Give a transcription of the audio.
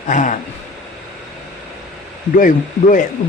ด้วย